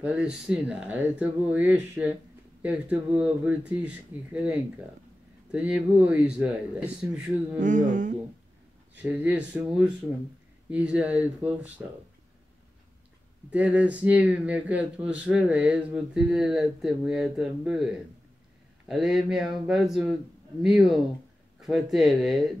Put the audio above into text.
Palestyna, ale to było jeszcze, jak to było w brytyjskich rękach. To nie było Izraela. W 1947 roku, w 1948 Izrael powstał. Teraz nie wiem, jaka atmosfera jest, bo tyle lat temu ja tam byłem. Ale ja miałem bardzo miłą kwaterę.